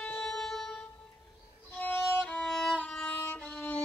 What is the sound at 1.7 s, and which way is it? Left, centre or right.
Violin, left.